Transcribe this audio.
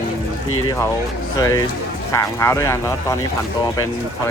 พี่ที่เขาเคยขายรองเท้าด้วยกันแล้วตอนนี้ผันตัวมาเป็น